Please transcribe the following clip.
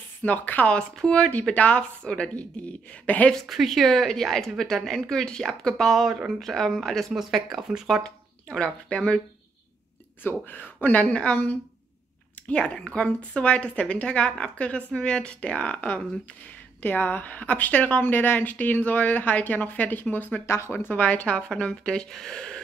Noch Chaos pur, die Bedarfs- oder die Behelfsküche, die alte wird dann endgültig abgebaut und alles muss weg auf den Schrott oder Sperrmüll. So, und dann, ja, dann kommt es soweit, dass der Wintergarten abgerissen wird, der Abstellraum, der da entstehen soll, halt ja noch fertig muss mit Dach und so weiter, vernünftig.